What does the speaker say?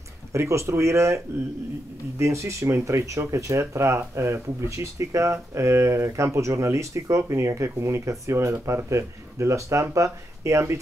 Ricostruire il densissimo intreccio che c'è tra pubblicistica, campo giornalistico, quindi anche comunicazione da parte della stampa, e ambiti.